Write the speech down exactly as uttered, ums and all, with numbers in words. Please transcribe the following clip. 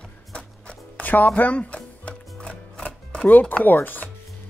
Chop them real coarse.